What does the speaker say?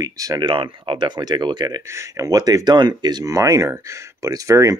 Send it on. I'll definitely take a look at it. And what they've done is minor, but it's very